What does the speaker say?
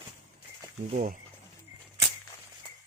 Go.